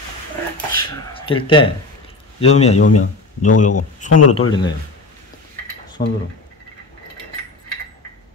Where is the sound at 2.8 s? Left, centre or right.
Left.